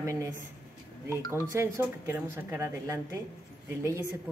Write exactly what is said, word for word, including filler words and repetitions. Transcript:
De consenso que queremos sacar adelante, de leyes secundarias.